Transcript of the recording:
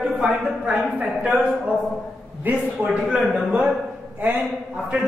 To find the prime factors of this particular number, and after